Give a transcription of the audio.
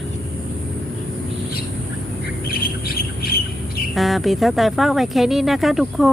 พี่สาวใต้ฝากไว้แค่นี้นะคะทุกค